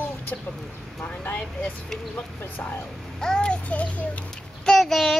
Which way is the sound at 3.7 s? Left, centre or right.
Left.